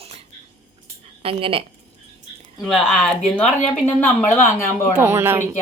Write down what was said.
അങ്ങനെ. ആദ്യം എന്ന് പറഞ്ഞാ പിന്നെ നമ്മൾ വാങ്ങാൻ പോണം. പോണം.